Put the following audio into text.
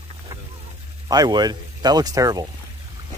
I don't know. I would. That looks terrible.